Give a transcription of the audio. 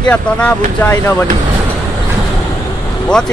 क्या तनाव हुन्छ आइन भने। म चाहिँ।